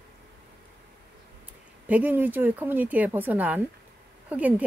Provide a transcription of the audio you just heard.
백인 위주의 커뮤니티에 벗어난 흑인.